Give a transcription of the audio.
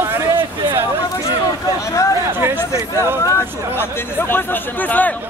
Eu conheço essa instituição aí.